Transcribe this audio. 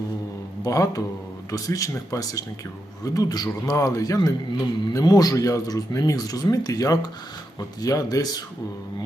Багато досвідчених пасічників ведуть журнали. Я не міг зрозуміти, як от я десь.